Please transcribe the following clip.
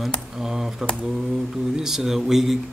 After go to this, we